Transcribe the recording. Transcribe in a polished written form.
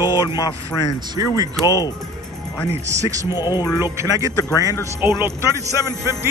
Lord, my friends, here we go. I need 6 more. Oh, Lord, can I get the granders? Oh, Lord, 37.50.